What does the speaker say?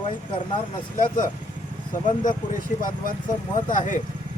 करणार नसल्याचं सबंध कुरेशी बांधवांचं मत आहे.